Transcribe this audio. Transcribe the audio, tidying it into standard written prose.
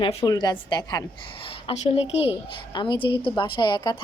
ফুল গাছ দেখান। আসলে কি, আমি যেহেতু বাসায় একা।